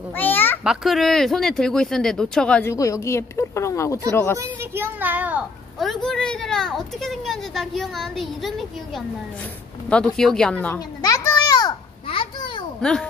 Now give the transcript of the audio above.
왜요? 마크를 손에 들고 있었는데 놓쳐가지고 여기에 뾰로롱 하고 들어갔어. 누구인지 기억나요. 얼굴이랑 어떻게 생겼는지 다 기억나는데 이름이 기억이 안 나요. 나도 기억이 안 나. 나도요. 나도요.